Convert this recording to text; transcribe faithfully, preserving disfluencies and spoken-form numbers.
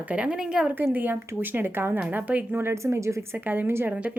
ആൾക്കാർ, അങ്ങനെയെങ്കിൽ അവർക്ക് എന്ത് ചെയ്യാം? ട്യൂഷൻ എടുക്കാവുന്നതാണ്. അപ്പോൾ ഇഗ്നോ ലേൺസും എജുഫിക്സ് അക്കാദമിയും ചേർന്നിട്ട്.